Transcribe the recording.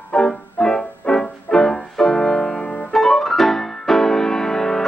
(no speech)